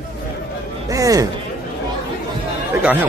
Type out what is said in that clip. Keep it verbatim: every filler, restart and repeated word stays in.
Damn. They got him.